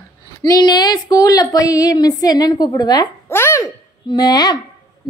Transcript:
நீனு ஸ்கூல்ல போய் மிஸ் என்னன்னு கூப்பிடுவ? மேம்.